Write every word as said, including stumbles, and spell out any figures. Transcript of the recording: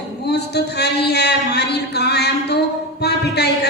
मोच तो थारी है, मारी कहाँ है, हम तो पा पिटाई कर।